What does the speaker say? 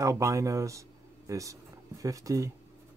Albinos is 50.